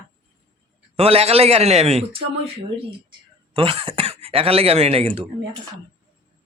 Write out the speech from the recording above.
তোমার একা লেগে আনি নাই আমি। Fuchka my favourite. তোমার একা লেগে আমি আনি নাই কিন্তু। আমি একা খাবো।